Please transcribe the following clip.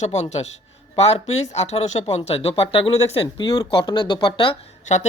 50 per piece 1850। দোপাট্টাগুলো দেখছেন, pure কটনের দোপাট্টা, সাথে।